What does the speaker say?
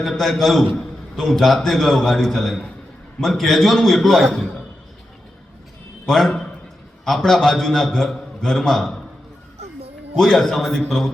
કાર્યકર્તાએ કહ્યું તો હું જાતે ગયો ગાડી ચલાવી. મને કહેજો ને, હું એકલો આવી. પણ આપણા બાજુના ઘરમાં કોઈ અસામાજિક પ્રવૃત્તિ.